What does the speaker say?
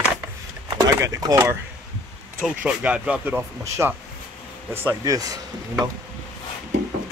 When I got the car, tow truck guy dropped it off at my shop. It's like this, you know.